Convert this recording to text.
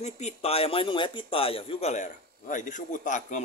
Pitaia, mas não é pitaia, viu, galera? Aí, deixa eu botar a câmera.